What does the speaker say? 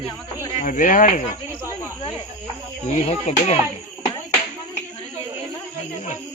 বেড়ে তো জিনিসপত্র বেড়ে।